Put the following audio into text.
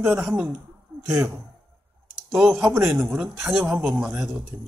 번 하면 돼요. 또 화분에 있는 거는 단엽 한 번만 해도 됩니다.